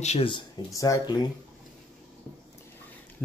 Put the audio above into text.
Inches exactly.